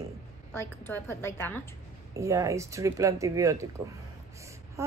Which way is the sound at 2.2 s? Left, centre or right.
Centre.